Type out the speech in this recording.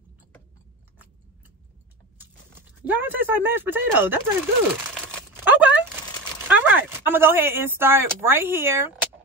Y'all, it tastes like mashed potatoes. That tastes good. Okay. All right. I'm gonna go ahead and start right here.